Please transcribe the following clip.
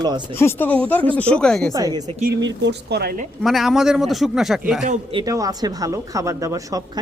আছে। সুস্থ কবুতর কিন্তু শুকায় গেছে। শুকায় গেছে, কিরমির কোর্স করাইলে। মানে আমাদের মতো শুকনা শাক না। এটাও আছে ভালো, খাবার দাবার সব খায়।